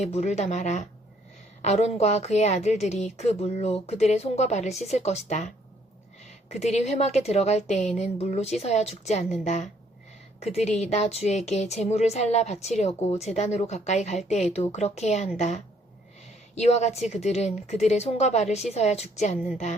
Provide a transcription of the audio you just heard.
물을 담아라. 아론과 그의 아들들이 그 물로 그들의 손과 발을 씻을 것이다. 그들이 회막에 들어갈 때에는 물로 씻어야 죽지 않는다. 그들이 나 주에게 제물을 살라 바치려고 제단으로 가까이 갈 때에도 그렇게 해야 한다. 이와 같이 그들은 그들의 손과 발을 씻어야 죽지 않는다.